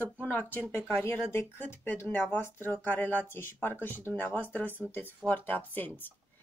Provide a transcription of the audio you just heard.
Pună accent pe carieră decât pe dumneavoastră ca relație și parcă și dumneavoastră sunteți foarte absenți.